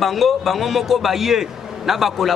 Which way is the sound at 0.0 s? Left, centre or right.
Centre.